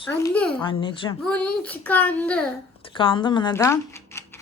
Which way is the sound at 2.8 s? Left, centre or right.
Centre.